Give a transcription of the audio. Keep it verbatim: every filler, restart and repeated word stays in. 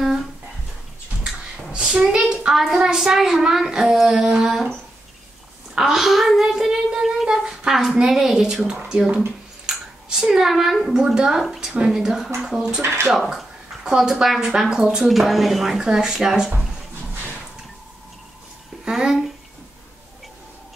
Şimdi arkadaşlar hemen ee, aha nerede nerede nerede? Ha, nereye geçiyorduk diyordum. Şimdi hemen burada bir tane daha koltuk yok. Koltuk varmış, ben koltuğu görmedim arkadaşlar. Ben.